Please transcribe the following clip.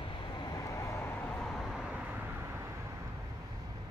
(no speech)